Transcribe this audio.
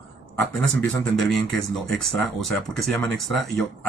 Apenas empiezo a entender bien qué es lo extra, o sea, por qué se llaman extra. Y yo